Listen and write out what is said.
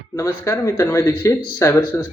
नमस्कार, मी तन्मय दीक्षित, सायबर संस्कार.